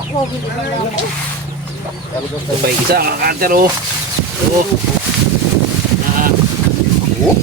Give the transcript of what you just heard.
Ito pa yung isa mga kanter oh. Oh. Ah. Oh.